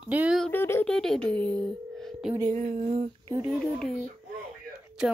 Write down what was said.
Do do do do do do do do do do do do.